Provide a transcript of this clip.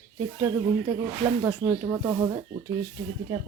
তো একটু আগে ঘুম থেকে উঠলাম, 10 মিনিটের মতো হবে। উঠে ইষ্টভীতিটা।